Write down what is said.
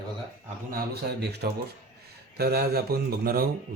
बघा, आपण आलो साहेब डेस्कटॉपवर. तर आज आपण बघणार आहोत.